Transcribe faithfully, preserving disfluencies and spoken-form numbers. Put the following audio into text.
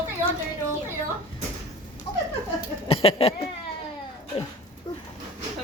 Okay, oh, okay, oh. Yeah.